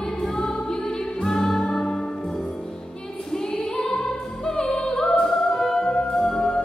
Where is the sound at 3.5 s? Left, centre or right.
Left.